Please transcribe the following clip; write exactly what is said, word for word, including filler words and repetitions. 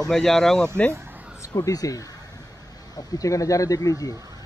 मैं जा रहा हूँ अपने स्कूटी से ही। और पीछे का नज़ारा देख लीजिए।